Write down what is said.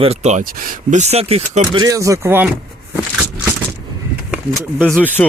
Вертать. Без всяких обрізок вам. Без усього.